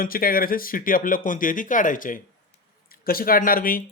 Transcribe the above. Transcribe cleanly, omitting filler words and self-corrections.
काय करायचं? सिटी आपल्याला कोणती आहे ती काढायची आहे. कशी काढणार मी?